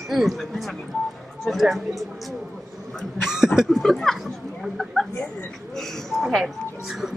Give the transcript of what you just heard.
Okay.